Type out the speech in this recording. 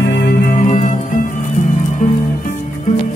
(no speech)